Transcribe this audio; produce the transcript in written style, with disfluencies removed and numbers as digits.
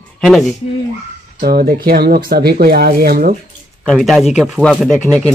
है ना जी। तो देखिए हम लोग सभी को आ गए हम लोग कविता जी के फुआ को देखने के।